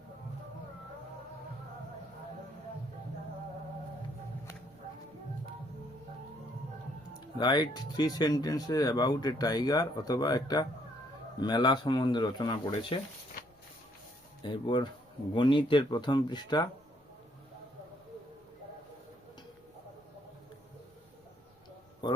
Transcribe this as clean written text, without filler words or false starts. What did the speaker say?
Write three sentences about a tiger অথবা একটা মেলা সম্বন্ধে রচনা পড়েছে। এরপর গণিতের প্রথম পৃষ্ঠা।